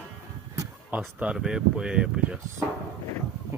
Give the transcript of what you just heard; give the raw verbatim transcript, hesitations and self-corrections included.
Astar ve boya yapacağız.